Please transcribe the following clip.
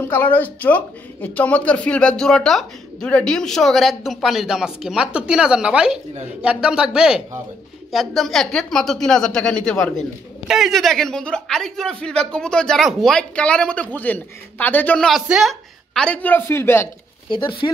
Colour হয়েছে চোখ। এই চমৎকার ফিল ব্যাগ জোড়াটা দুইটা ডিম সহকারে একদম পানির দাম আজকে মাত্র 3000 না ভাই? একদম থাকবে, একদম এক রেট মাত্র 3000 টাকা নিতে পারবেন। এই যে দেখেন বন্ধুরা আরেক জোড়া ফিল ব্যাগ কবুতর, যারা হোয়াইট কালারের মধ্যে খুঁজেন তাদের জন্য আছে আরেক জোড়া ফিল ব্যাগ। এদের ফিল